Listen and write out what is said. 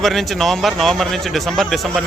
నుంచి November, November నుంచి December, December.